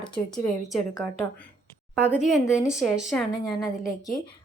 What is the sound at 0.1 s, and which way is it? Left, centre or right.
Speech, centre.